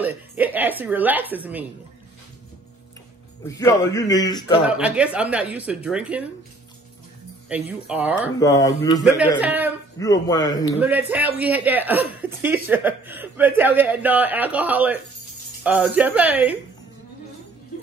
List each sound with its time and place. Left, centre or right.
0.0 s speech: centre
3.4 s a man's voice: centre
4.6 s speech: centre
7.4 s speech: centre
8.4 s a man's voice: centre
9.4 s speech: centre
9.9 s a man's voice: centre
10.8 s speech: centre